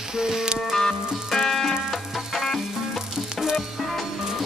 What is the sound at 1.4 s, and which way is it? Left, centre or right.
Music, centre.